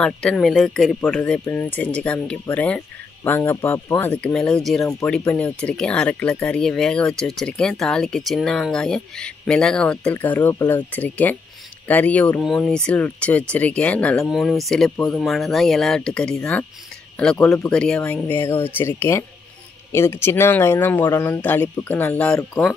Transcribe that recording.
Mutton மிளகு கறி போடுறது எப்படின்னு செஞ்சு காமிக்க போகிறேன். வாங்க பார்ப்போம். அதுக்கு மிளகு ஜீரகம் பொடி பண்ணி வச்சுருக்கேன். அரை கிலோ கறியை வேக வச்சு வச்சுருக்கேன். தாளிக்க சின்ன வெங்காயம், மிளகாய் வத்தல், கருவேப்பிலை வச்சுருக்கேன். கறியை ஒரு 3 விசில் வச்சு வச்சுருக்கேன். நல்லா 3 விசிலே போதுமானதான். இலாட்டு கறி தான். நல்லா கொழுப்பு கறியாக வாங்கி வேக வச்சுருக்கேன். இதுக்கு சின்ன வெங்காயம் தான் போடணும், தாளிப்புக்கு நல்லாயிருக்கும்.